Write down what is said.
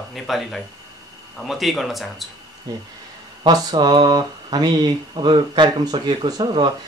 नेपालीलाई। म त्यही गर्न चाहन्छु। ए हस्, हामी अब कार्यक्रम सकिएको छ र।